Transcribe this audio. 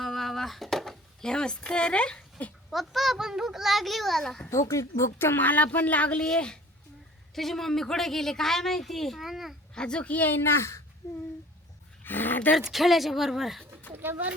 वा वा, लय मस्त आहे रे. पप्पा, पण भूक लागली मला. भूक तर मला पण लागली आहे. तुझी मम्मी कुठे गेली काय माहिती? हा ना. अजून येईना. हा, दर्द खेळायच्या बरोबर. त्याच्याबरोबर.